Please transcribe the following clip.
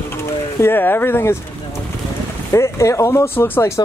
Yeah, everything is... It almost looks like